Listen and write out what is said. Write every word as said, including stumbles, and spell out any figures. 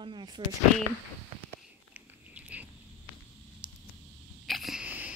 On our first game.